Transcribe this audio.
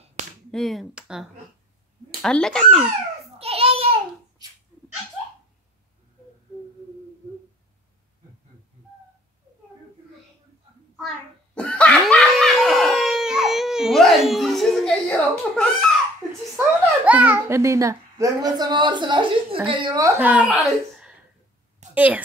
አለቀ እንዴ? ወንድ እሺ፣ ስቀይረው እቺ ሰው ናት። እንዴ ና። ደግሞ ጽፈዋል ስላሽኝ ትቀይረዋል አለች።